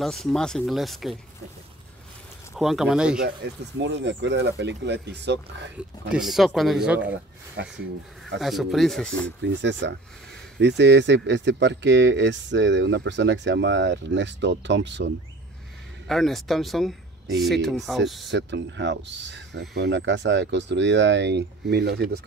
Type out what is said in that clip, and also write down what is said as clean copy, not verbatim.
Más inglés que Juan Camaney. Estos muros me acuerdo de la película de Tizoc. Tizoc, cuando Tizoc a su princesa. A su princesa. Dice, este parque es de una persona que se llama Ernesto Thompson. Ernest Thompson, Seton House. Seton House. Fue una casa construida en 1900.